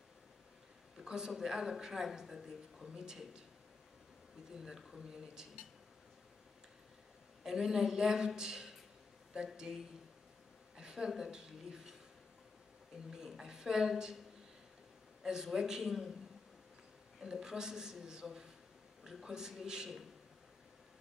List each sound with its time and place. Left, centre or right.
0.9 s speech: centre
4.6 s speech: centre
7.4 s speech: centre
10.8 s a woman's voice: centre
13.1 s speech: centre
15.2 s speech: centre
17.2 s speech: centre